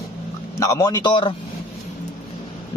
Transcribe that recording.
Nakamonitor.